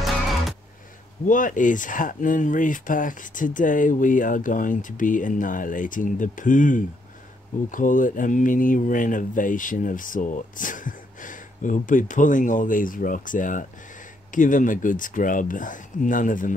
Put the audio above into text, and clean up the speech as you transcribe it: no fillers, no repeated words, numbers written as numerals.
What is happening, Reef Pack? Today we are going to be annihilating the poo. We'll call it a mini renovation of sorts. We'll be pulling all these rocks out, give them a good scrub. None of them